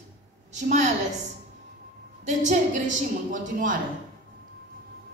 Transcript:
Și mai ales, de ce greșim în continuare?